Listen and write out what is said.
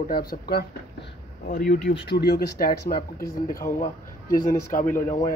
है आप सबका। और यूट्यूब स्टूडियो के स्टैट्स मैं आपको किस दिन दिखाऊंगा, जिस दिन इस काबिल हो जाऊंगा।